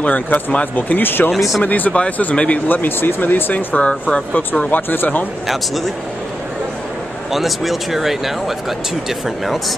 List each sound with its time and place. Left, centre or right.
0.0 s speech: left
1.3 s speech: centre
1.6 s speech: left
2.7 s speech: left
7.3 s speech: centre